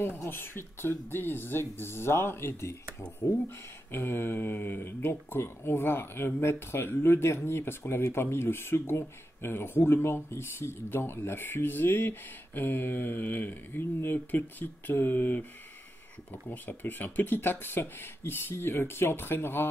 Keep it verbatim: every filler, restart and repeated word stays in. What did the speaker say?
Ensuite des hexas et des roues. Euh, donc on va mettre le dernier parce qu'on n'avait pas mis le second euh, roulement ici dans la fusée. Euh, une petite, euh, je sais pas comment ça peut, c'est un petit axe ici euh, qui entraînera.